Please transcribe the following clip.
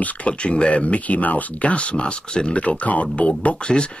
Clutching their Mickey Mouse gas masks in little cardboard boxes,